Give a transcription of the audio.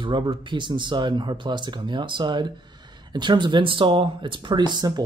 A rubber piece inside and hard plastic on the outside. In terms of install, it's pretty simple.